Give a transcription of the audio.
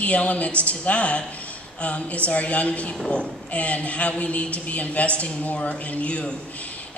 Key elements to that is our young people and how we need to be investing more in you.